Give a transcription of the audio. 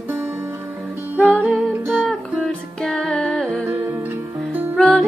Running backwards again. Running.